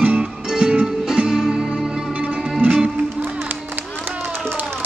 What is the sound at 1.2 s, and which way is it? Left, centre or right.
Music, centre.